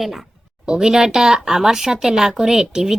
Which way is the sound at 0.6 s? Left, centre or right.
Centre.